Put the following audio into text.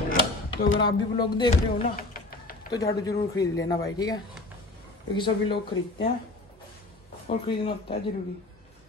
तो अगर आप भी ब्लॉग देख रहे हो ना तो झाड़ू जरूर खरीद लेना भाई, ठीक है, क्योंकि सभी लोग खरीदते हैं और ख़रीदना होता है ज़रूरी।